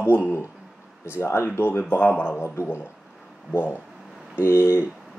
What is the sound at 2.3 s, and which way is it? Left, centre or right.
Speech, left.